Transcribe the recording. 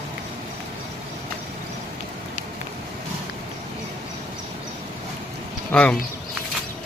ఆగమ్మ.